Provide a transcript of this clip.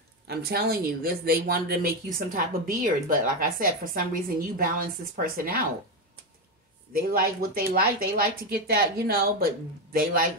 I'm telling you, this, they wanted to make you some type of beard. But like I said, for some reason, you balance this person out. They like what they like. They like to get that, you know, but they like